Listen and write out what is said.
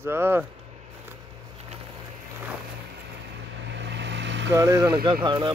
जा। काले रण का खाना।